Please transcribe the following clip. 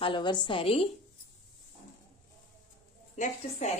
All over saree. Next saree.